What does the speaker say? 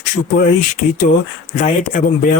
সুপারিশকৃত diet এবং ব্যায়াম।